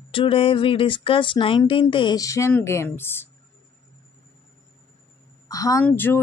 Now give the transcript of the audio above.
Today we discuss 19th Asian Games. Hangzhou,